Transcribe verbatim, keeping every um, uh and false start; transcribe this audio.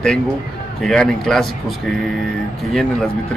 Tengo, que ganen clásicos, que, que llenen las vitrinas.